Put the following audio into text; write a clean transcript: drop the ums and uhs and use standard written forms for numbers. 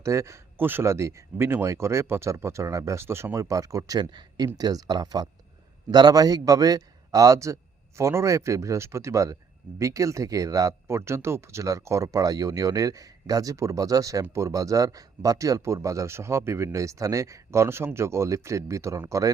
কুশলাদি বিনিময় করে প্রচার প্রচারণায় ব্যস্ত সময় পার করছেন ইমতিয়াজ আরাফাত। ধারাবাহিকভাবে আজ 15 এপ্রিল বৃহস্পতিবার বিকেল থেকে রাত পর্যন্ত উপজেলার করপাড়া ইউনিয়নের গাজীপুর বাজার, শ্যামপুর বাজার, বাটিয়ালপুর বাজার সহ বিভিন্ন স্থানে গণসংযোগ ও লিফলেট বিতরণ করেন।